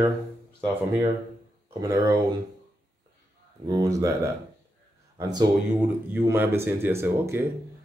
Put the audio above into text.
Start from here, coming around, grows like that. And so you might be saying to yourself, okay,